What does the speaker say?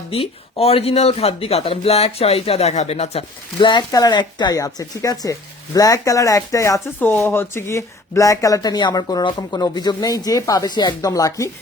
খাদ্দি, original খাদ্দি কাতান। Black শাড়িটা দেখাবেন। আচ্ছা, ব্ল্যাক কালার একটাই আছে, ঠিক আছে, ব্ল্যাক কালার একটাই আছে। সো হচ্ছে কি ব্ল্যাক কালারটা নিয়ে আমার কোনো রকম কোনো অভিযোগ নেই, যে পাবে সে একদম লাকি।